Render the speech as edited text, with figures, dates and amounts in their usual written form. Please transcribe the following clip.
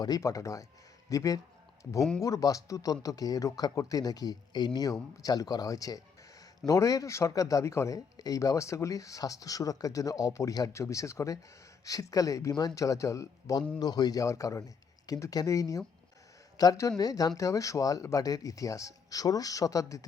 পরেই পাঠানো হয়। দ্বীপের ভঙ্গুর বাস্তুতন্ত্রকে রক্ষা করতেই নাকি এই নিয়ম চালু করা হয়েছে। নরওয়ের সরকার দাবি করে এই ব্যবস্থাগুলি স্বাস্থ্য সুরক্ষার জন্য অপরিহার্য, বিশেষ করে শীতকালে বিমান চলাচল বন্ধ হয়ে যাওয়ার কারণে। কিন্তু কেন এই নিয়ম? তার জন্যে জানতে হবে সোয়ালবার্ডের ইতিহাস। ষোড়শ শতাব্দীতে।